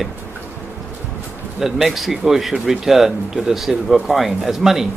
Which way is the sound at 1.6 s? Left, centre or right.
Centre.